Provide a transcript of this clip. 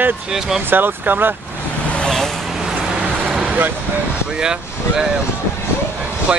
Cheers, man. Say hello to the camera. Hello. Right, but yeah,